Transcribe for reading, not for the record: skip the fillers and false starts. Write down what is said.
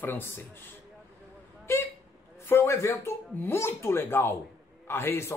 Francês. E foi um evento muito legal. A Race.